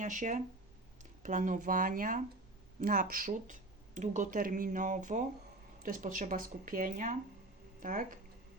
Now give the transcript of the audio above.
Się, planowania naprzód, długoterminowo. To jest potrzeba skupienia, tak?